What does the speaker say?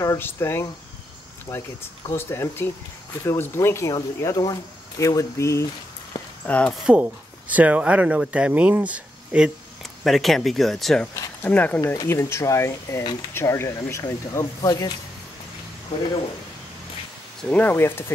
Charge thing, like it's close to empty. If it was blinking on the other one, it would be full. So I don't know what that means. But it can't be good. So I'm not going to even try and charge it. I'm just going to unplug it, put it away. So now we have to figure